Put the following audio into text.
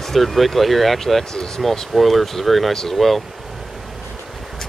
Third brake light here actually acts as a small spoiler, which is very nice as well.